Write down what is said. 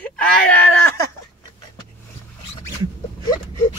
Ay, nana!